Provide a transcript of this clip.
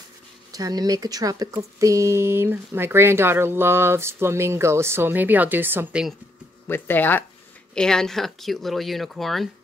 Time to make a tropical theme. My granddaughter loves flamingos, so maybe I'll do something with that. And a cute little unicorn.